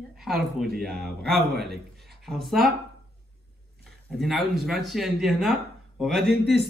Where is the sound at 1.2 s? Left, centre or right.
Right.